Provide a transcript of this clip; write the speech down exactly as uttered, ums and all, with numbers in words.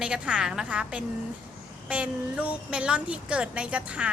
ในกระถางนะคะ เป็น เป็นลูกเมลอนที่เกิดในกระถาง